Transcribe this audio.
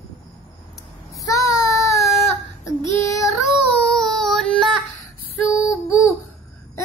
Sagiruna subuh.